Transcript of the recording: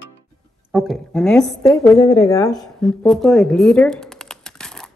Ok, en este voy a agregar un poco de glitter.